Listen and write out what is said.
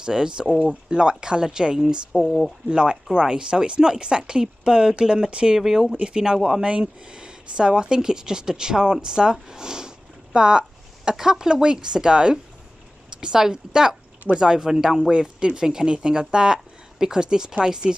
Or light colour jeans or light grey. So it's not exactly burglar material, if you know what I mean. So I think it's just a chancer. But a couple of weeks ago, so that was over and done with, didn't think anything of that, because this place is